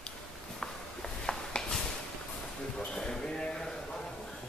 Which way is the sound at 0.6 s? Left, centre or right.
Centre.